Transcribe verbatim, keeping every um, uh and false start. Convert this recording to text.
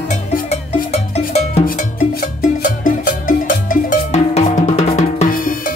(no speech)